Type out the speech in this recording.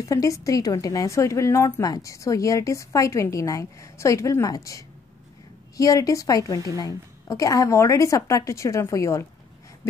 Different is 329, so it will not match. So here it is 529, so it will match. Here it is 529. Okay, I have already subtracted, children, for you all.